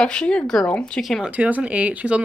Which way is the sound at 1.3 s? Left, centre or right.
Right.